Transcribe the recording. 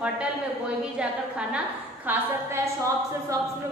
Hotel में कोई भी जाकर खाना खा सकता है। शॉप्स में।